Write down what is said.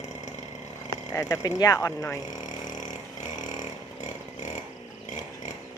แต่จะเป็นหญ้าอ่อนหน่อย